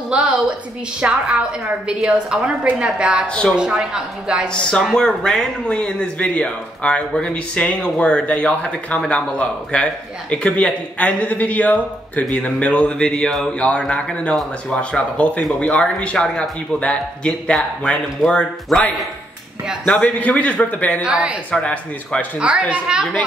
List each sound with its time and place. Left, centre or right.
0.1 s a woman's voice: centre
3.3 s speech: centre
3.5 s a woman's voice: centre
4.5 s speech: centre
20.2 s a man's voice: centre
21.0 s a woman's voice: centre
21.5 s speech: centre
22.4 s a woman's voice: centre